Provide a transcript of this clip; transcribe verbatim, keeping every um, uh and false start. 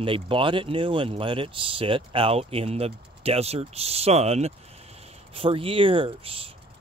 They bought it new and let it sit out in the desert sun for years.